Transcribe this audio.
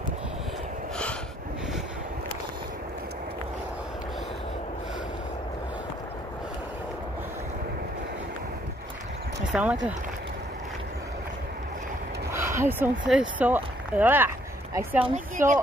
I sound like a... I sound so